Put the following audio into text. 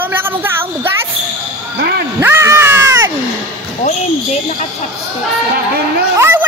Wala ka mo gaong bugas? Nan! Nan! O hindi, naka-chopstick. Oy,